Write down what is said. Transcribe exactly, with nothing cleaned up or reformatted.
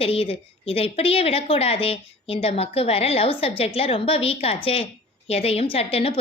தெரியுது. இதை இப்படியே விடக்கூடாதே. இந்த மக்கு வேற லவ் சப்ஜெக்ட்ல ரொம்ப வீக்காச்சே. எதையும் சட்டுன்னு.